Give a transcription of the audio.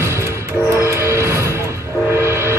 Come on.